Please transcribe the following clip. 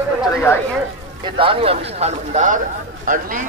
तो चले आइए, ये दानिया मिष्ठान भंडार, अंडी।